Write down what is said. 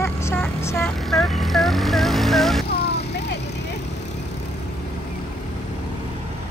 แชะแชะตึ๊บตึ๊บตึ๊บตึ๊บ พอไม่เห็นอยู่ดี